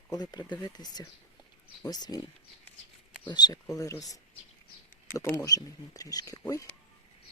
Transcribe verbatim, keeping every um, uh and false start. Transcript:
Коли придивитися, ось він. Лише коли роз... допоможемо йому трішки. Ой.